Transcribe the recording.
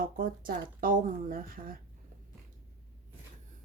ก็จะต้มนะคะ